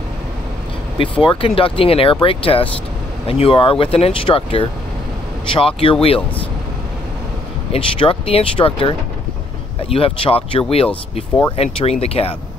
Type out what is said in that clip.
Before conducting an airbrake test, and you are with an instructor, chalk your wheels. Instruct the instructor that you have chalked your wheels before entering the cab.